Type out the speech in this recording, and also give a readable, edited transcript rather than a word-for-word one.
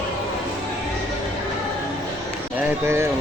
నేనైతే.